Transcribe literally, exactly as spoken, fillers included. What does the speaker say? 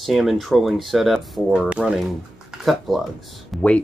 Salmon trolling setup for running cut plugs. Weight.